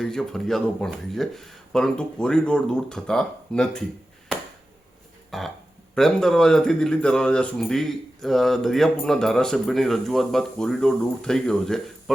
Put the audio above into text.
છે, ફરિયાદો પણ થઈ છે, પરંતુ કોરિડોર દૂર થતા નથી. આ પ્રેમ દરવાજાથી દિલ્હી દરવાજા સુધી દરિયાપુરના ધારાસભ્યની રજૂઆત બાદ કોરિડોર દૂર થઈ ગયો છે.